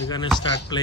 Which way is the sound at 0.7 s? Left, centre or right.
Centre.